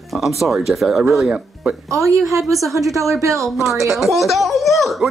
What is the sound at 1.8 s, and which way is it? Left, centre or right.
Speech, right.